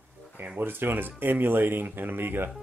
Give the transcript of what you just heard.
And what it's doing is emulating an Amiga.